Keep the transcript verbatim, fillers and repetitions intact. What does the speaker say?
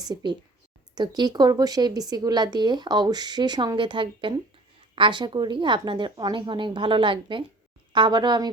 Recipe. তো কি করব সেই বিচিগুলা দিয়ে অবশ্যই সঙ্গে থাকবেন। আশা করি আপনাদের অনেক অনেক ভালো লাগবে। আবারও আমি।